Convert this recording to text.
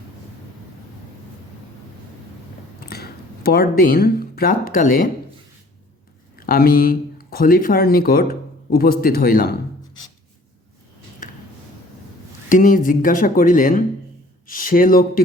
পরদিন প্রাতকালে আমি খলিফার নিকট উপস্থিত হইলাম। তিনি জিজ্ঞাসা করিলেন, সে লোকটি